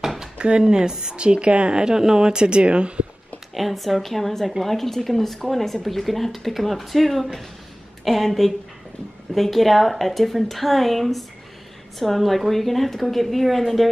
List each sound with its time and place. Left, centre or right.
0.4 s speech: right
1.1 s a woman's voice: right
1.7 s speech: right
2.0 s speech: centre; by 3.1 s right
3.5 s a woman's voice: centre